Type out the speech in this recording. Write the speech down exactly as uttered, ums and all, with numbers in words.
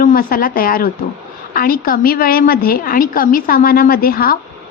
मसाला तयार होतो आणि कमी वेळेमध्ये आणि कमी सामानामध्ये हा.